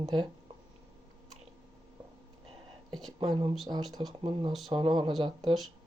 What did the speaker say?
De ekipmanımız artık bundan sonra olacaktır.